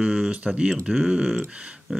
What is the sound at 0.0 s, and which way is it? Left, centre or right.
Speech, centre.